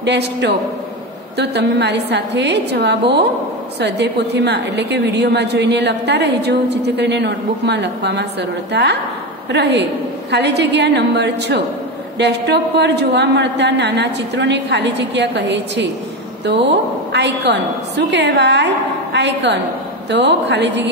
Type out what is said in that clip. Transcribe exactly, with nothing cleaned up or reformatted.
Desktop. તો તમે મારી સાથે જવાબો સ્વાધ્યાય પોથીમાં એટલે કે વિડીયોમાં જોઈને લખતા રહેજો, જેથી કરીને નોટબુકમાં લખવામાં સરળતા રહે. ખાલી જગ્યા નંબર છ, ડેસ્કટોપ પર જોવા મળતા નાના ચિત્રોને ખાલી જગ્યા કહે છે. તો આઇકન. શું કહેવાય? આઇકન. તો ખાલી જગ્યા.